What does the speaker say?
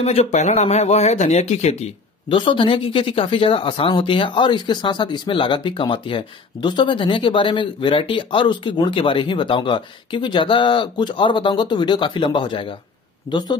में जो पहला नाम है वह है धनिया की खेती। दोस्तों धनिया की खेती काफी ज्यादा आसान होती है और इसके साथ साथ इसमें लागत भी कम आती है। दोस्तों मैं धनिया के बारे में वैरायटी और उसके गुण के बारे में बताऊंगा, क्योंकि ज्यादा कुछ और बताऊंगा तो वीडियो काफी लंबा हो जाएगा। दोस्तों।